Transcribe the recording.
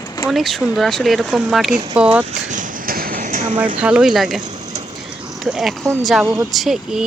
অনেক সুন্দর আসলে, এরকম মাটির পথ আমার ভালোই লাগে। তো এখন যাব হচ্ছে এই।